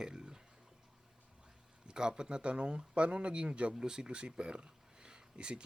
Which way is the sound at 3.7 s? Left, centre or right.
Centre.